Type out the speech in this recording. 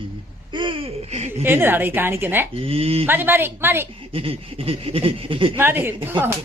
എന്നതാണ് ഈ കാണിക്കുന്നേ? മതി മതി മതി മതി. പോ.